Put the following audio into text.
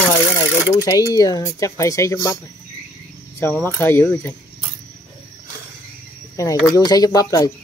Hơi cái này cô chú sấy chắc phải sấy chút bắp này. Sao mà mất hơi dữ vậy trời. Cái này cô chú sấy chút bắp rồi.